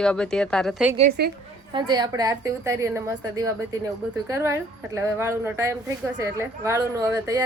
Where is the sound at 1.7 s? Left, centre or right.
Centre.